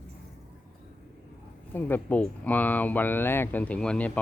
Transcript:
ตั้งแต่ปลูกมาวันแรกจนถึงวันนี้